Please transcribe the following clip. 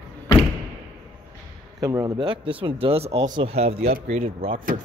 Come around the back. This one does also have the upgraded Rockford